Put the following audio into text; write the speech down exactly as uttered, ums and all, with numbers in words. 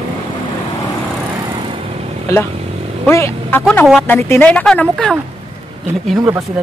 Ala. Uy, ako nahuwat na ni Tinay. Lakaw na mukha. Nag-inom na ba sila?